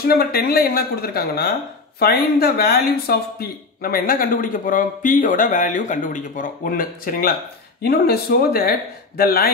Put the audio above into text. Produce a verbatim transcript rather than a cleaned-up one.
Question number டென்ல என்ன கொடுத்துருக்காங்கன்னா, find the values of P. நம்ம என்ன கண்டுபிடிக்க போறோம்? பியோட வேல்யூ கண்டுபிடிக்க போறோம் ஒன்று, சரிங்களா? இன்னொன்று, show that the line.